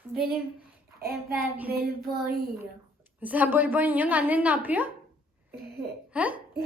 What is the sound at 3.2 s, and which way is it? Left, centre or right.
A woman's voice, centre.